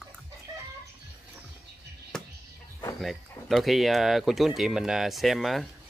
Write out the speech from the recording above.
Này, đôi khi cô chú anh chị mình xem á.